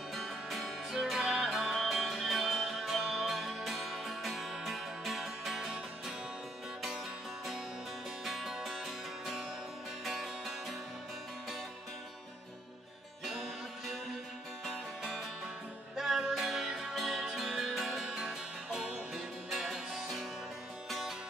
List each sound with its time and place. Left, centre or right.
0.1 s music: centre
8.3 s music: centre
10.0 s music: centre
13.2 s music: centre